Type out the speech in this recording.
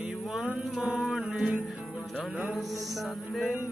One morning, one lonely Sunday.